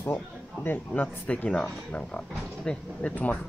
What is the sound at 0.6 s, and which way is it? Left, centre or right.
Speech, left.